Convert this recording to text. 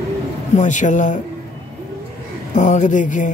माशाल्लाह आँख देखें।